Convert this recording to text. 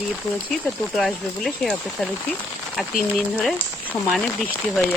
বেরিয়ে পড়েছি, তো টোটো আসবে বলে সেই অপেক্ষা রয়েছি। আর 3 দিন ধরে সমানে বৃষ্টি হয়ে।